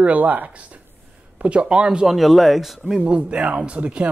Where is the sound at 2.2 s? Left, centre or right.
Centre.